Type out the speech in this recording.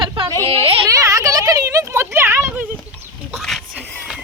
ಆಗಲ್ಲ ಕಣೆ, ಇನ್ನೊಂದು ಮೊದ್ಲೇ ಹಾಳಾಗೋಯ್ತು.